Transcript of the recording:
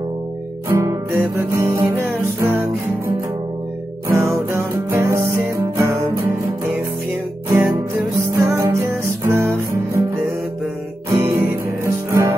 The beginner's luck. Now don't mess it up. If you get too stuck, just bluff the beginner's luck.